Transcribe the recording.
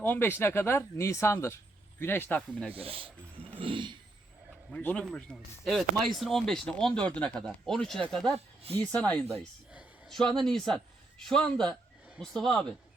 15'ine kadar Nisan'dır. Güneş takvimine göre. Mayıs'ın 15'ine kadar. Evet, Mayıs'ın 15'ine, 14'üne kadar, 13'üne kadar Nisan ayındayız. Şu anda Nisan. Şu anda Mustafa abi.